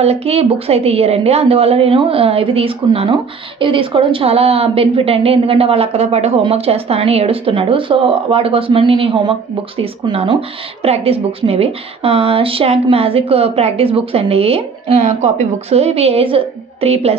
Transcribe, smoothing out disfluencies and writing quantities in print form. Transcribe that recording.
వాళ్ళకి బుక్స్ అయితే ఇయ్యరండి. అందువల్ల నేను ఇవి తీసుకున్నాను. ఇవి తీసుకోవడం చాలా బెనిఫిట్ అండి. ఎందుకంటే వాళ్ళ అక్కతో పాటు హోంవర్క్ చేస్తానని ఏడుస్తున్నాడు. సో వాడి కోసమని నేను ఈ హోంవర్క్ బుక్స్ తీసుకున్నాను. Practice books maybe shank magic practice books అండి, కాపీ బుక్స్. ఇవి ఏజ్ 3+.